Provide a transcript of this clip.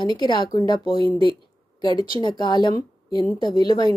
పనికి రాకుండా పోయింది. గడిచిన కాలం ఎంత విలువైన.